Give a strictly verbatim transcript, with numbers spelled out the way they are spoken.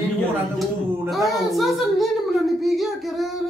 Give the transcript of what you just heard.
Unataka Ah, sasa nini mnanipigia kelele?